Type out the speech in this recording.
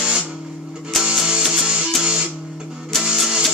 (no speech)